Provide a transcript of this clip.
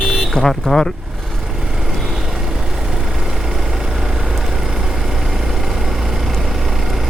Car car.